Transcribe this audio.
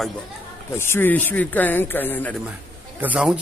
ပြီပေါ့။ ရွှေကန်ကန်နဲ့ ဒီမှာ တစောင်း။